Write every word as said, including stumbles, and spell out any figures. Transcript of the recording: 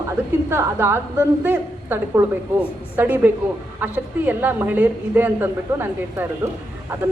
ಅದಕ್ಕಿಂತ ಅದಾಗದಂತೆ ತಡ್ಕೊಳ್ಬೇಕು, ತಡಿಬೇಕು. ಆ ಶಕ್ತಿ ಎಲ್ಲ ಮಹಿಳೆಯರಿಗೆ ಇದೆ ಅಂತಂದ್ಬಿಟ್ಟು ನಾನು ಹೇಳ್ತಾ ಇರೋದು. ಅದನ್ನು.